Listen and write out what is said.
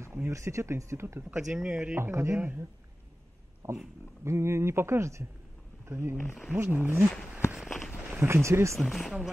Университета, института? Академия Репина, Академия, да? А вы не покажете? Это не, можно? Нельзя? Так интересно.